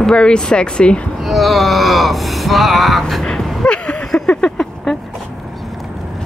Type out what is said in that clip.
Very sexy. Oh, fuck.